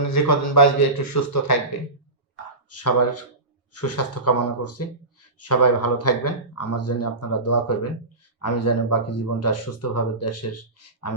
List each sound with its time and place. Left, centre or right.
0.1 s speech: left
2.6 s speech: left